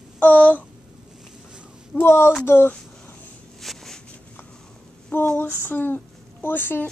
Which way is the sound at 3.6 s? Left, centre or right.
Centre.